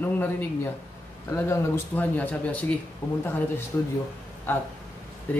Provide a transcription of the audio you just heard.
Nung narinig niya, talagang nagustuhan niya. Sabi niya, sige, pumunta ka dito sa studio at